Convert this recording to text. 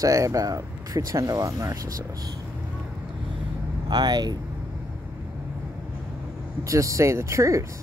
Say about Pretendalot narcissists. I just say the truth.